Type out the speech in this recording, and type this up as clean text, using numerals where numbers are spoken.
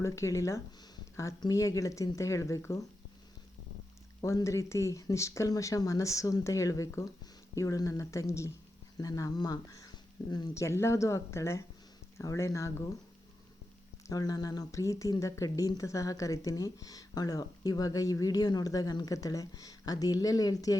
ಕೇಳಿಲ್ಲ. ಆತ್ಮೀಯ ಗೆಳತಿ ಅಂತ ಹೇಳಬೇಕು. ಒಂದು ರೀತಿ ನಿಷ್ಕಲ್ಮಶ ಮನಸ್ಸು ಅಂತ ಹೇಳಬೇಕು. ಇವಳು ನನ್ನ ತಂಗಿ, ನನ್ನ ಅಮ್ಮ, ಎಲ್ಲದೂ ಆಗ್ತಾಳೆ. ಅವಳೇ ನಾಗು. ಅವಳನ್ನ ನಾನು ಪ್ರೀತಿಯಿಂದ ಕಡ್ಡಿ ಅಂತ ಸಹ ಕರಿತೀನಿ. ಅವಳು ಇವಾಗ ಈ ವಿಡಿಯೋ ನೋಡಿದಾಗ ಅನ್ಕೋತಾಳೆ, ಅದು ಎಲ್ಲೆಲ್ಲಿ ಹೇಳ್ತೀಯ.